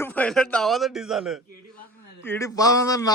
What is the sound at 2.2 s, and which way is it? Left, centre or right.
Speech, centre.